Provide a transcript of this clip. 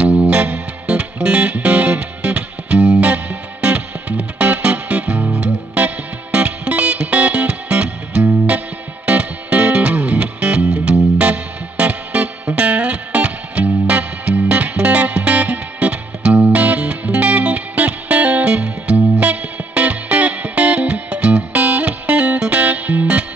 (no speech)